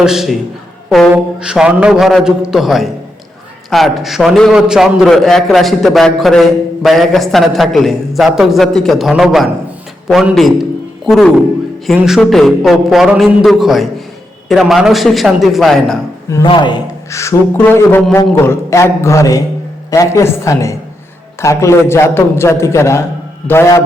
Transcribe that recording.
পারদর্শী ও স্বর্ণভরাযুক্ত হয়। 8. শনি ও চন্দ্র এক রাশিতে বা এক ঘরে বা এক স্থানে থাকলে জাতক জাতিকা ধনবান, পণ্ডিত, কুরু, হিংসুটে ও পরনিন্দুক হয়। এরা মানসিক শান্তি পায় না। 9. শুক্র এবং মঙ্গল এক ঘরে এক স্থানে থাকলে জাতক জাতিকারা দয়া।